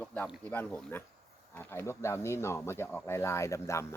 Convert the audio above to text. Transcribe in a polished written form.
ลวกดำที่บ้านผมนะ ไผ่ลวกดำนี่หน่อมันจะออกลายๆดำๆ